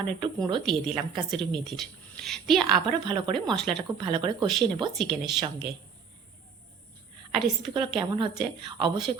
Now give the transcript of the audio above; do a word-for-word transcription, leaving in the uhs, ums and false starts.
একটু গুঁড়ো দিয়ে দিলাম কাসুরি মেথির। দিয়ে আবারও ভালো করে মশলাটা খুব ভালো করে কষিয়ে নেব চিকেনের সঙ্গে। আর রেসিপিগুলো কেমন হচ্ছে অবশ্যই।